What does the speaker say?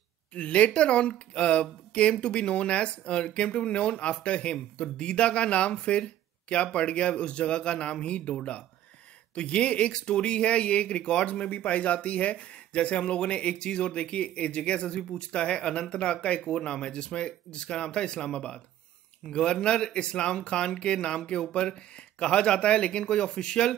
Later on came to be known after him. तो दीदा का नाम फिर क्या पड़ गया, उस जगह का नाम ही डोडा। तो ये एक स्टोरी है, ये एक रिकॉर्ड्स में भी पाई जाती है। जैसे हम लोगों ने एक चीज़ और देखी, JKSSB पूछता है, अनंतनाग का एक और नाम है जिसका नाम था इस्लामाबाद। गवर्नर इस्लाम खान के नाम के ऊपर कहा जाता है, लेकिन कोई ऑफिशियल।